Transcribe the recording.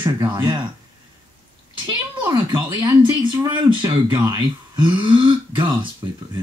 Guy. Yeah. Tim Wonnacott, the Antiques Roadshow guy. Gasp, they put here.